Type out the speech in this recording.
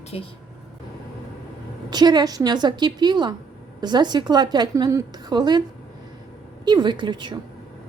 Черешня закипіла, засікла 5 хвилин і виключу.